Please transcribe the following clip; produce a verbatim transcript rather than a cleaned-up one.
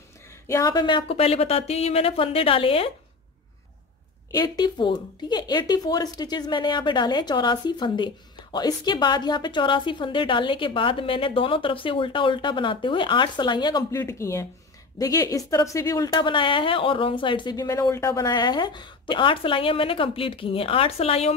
यहाँ पे मैं आपको पहले बताती हूँ, ये मैंने फंदे डाले हैं चौरासी, ठीक है, चौरासी स्टिचेस मैंने यहाँ पे डाले हैं, चौरासी फंदे। और इसके बाद यहाँ पे चौरासी फंदे डालने के बाद मैंने दोनों तरफ से उल्टा उल्टा बनाते हुए आठ सलाइयां कंप्लीट की हैं। देखिए इस तरफ से भी उल्टा बनाया है और रॉन्ग साइड से भी मैंने उल्टा बनाया है, तो आठ सलाइयां मैंने कंप्लीट की हैं। आठ सलाइयों।